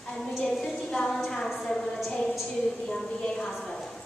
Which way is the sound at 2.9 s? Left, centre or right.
Centre.